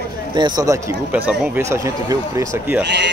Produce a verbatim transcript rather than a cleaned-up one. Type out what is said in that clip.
Tem essa daqui, viu, pessoal? Vamos ver se a gente vê o preço aqui, ó.